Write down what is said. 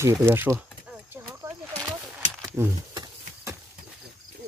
Gì bây giờ xua? Ừ.